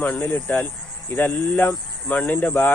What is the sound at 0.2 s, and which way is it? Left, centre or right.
Speech, left.